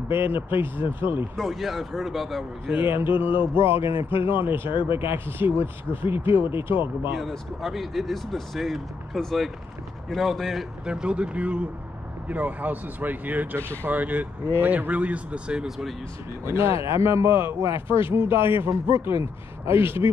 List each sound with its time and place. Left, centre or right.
0.1 s a man's voice: right
1.3 s speech: centre
2.8 s a man's voice: right
7.2 s speech: centre
10.9 s speech: right
16.4 s a man's voice: right